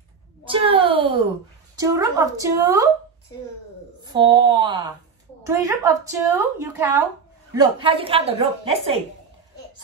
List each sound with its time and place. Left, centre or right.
0.5 s a sound: centre
1.8 s a woman's voice: centre
4.0 s a woman's voice: centre